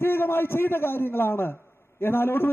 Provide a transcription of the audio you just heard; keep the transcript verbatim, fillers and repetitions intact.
പ്രത്യേകമായി ചെയ്ത കാര്യങ്ങളാണ്. എന്നാൽ ഒടുവിൽ.